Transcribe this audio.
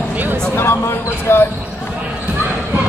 Come on, Moo, let's go.